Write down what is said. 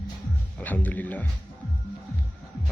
আলহামদুলিল্লাহ।